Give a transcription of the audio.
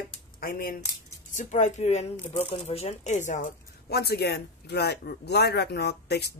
I mean, Super Hyperion, the broken version, is out. Once again, Glide Ragnarok takes